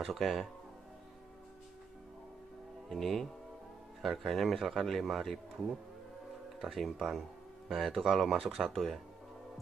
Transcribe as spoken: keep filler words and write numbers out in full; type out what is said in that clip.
Masuknya ya. Ini harganya misalkan lima ribu, kita simpan. Nah, itu kalau masuk satu ya.